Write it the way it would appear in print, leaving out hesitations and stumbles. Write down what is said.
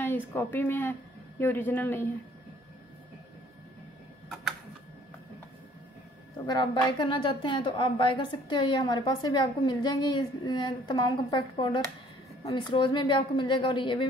इस कॉपी में है, ये ओरिजिनल नहीं है। तो अगर आप बाय करना चाहते हैं तो आप बाय कर सकते हो। ये हमारे पास से भी आपको मिल जाएंगे ये तमाम कम्पैक्ट पाउडर, मिस रोज़ में भी आपको मिल जाएगा और ये भी।